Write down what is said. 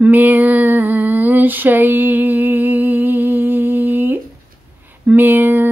Min shay. Min.